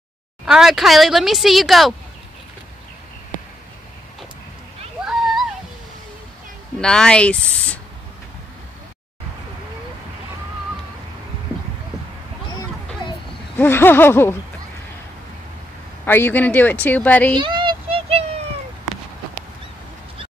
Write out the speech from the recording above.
All right, Kylie, let me see you go. Nice. Whoa. Are you going to do it too, buddy?